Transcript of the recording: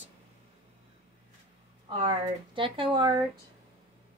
Our DecoArt.